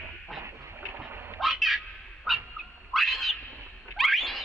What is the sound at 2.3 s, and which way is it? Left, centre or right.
Goose, centre.